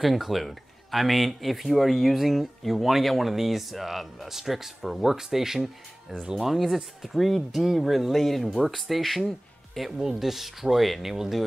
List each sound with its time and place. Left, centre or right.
0.0 s speech: centre